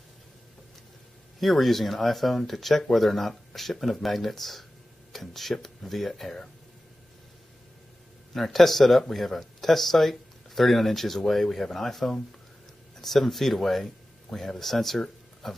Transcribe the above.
Here we're using an iPhone to check whether or not a shipment of magnets can ship via air. In our test setup, we have a test site. 39 inches away, we have an iPhone, and 7 feet away, we have the sensor of